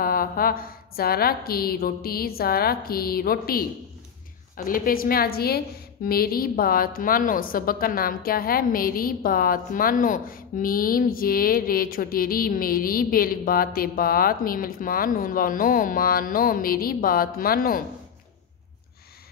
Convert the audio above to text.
हा, ज़ारा की रोटी, ज़ारा की रोटी। अगले पेज में आ जाइए। मेरी बात मानो, सबक का नाम क्या है? मेरी बात मानो। मीम ये रे छोटी री, मेरी बेल बात बात, मीम अलिफ मान नून वाव नो, मानो, मेरी बात मानो।